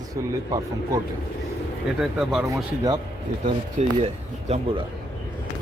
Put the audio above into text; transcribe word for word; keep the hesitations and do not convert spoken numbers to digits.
Successfully perform করবে। এটা একটা বারো মাসি জাত, এটা হচ্ছে ইয়ে জাম্বুরা।